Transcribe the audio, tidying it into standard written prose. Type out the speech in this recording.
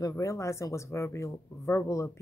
Realizing was verbal.